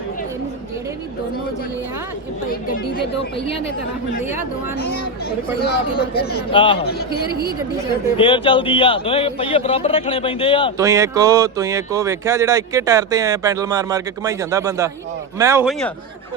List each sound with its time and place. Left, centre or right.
2.5 s speech: left
5.6 s speech: left
6.5 s a man's voice: centre
8.1 s a man's voice: centre
10.8 s speech: centre